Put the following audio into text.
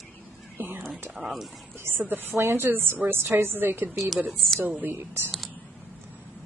And he said the flanges were as tight as they could be, but it still leaked.